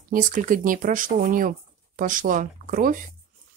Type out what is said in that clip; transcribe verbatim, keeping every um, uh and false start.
Несколько дней прошло, у нее пошла кровь.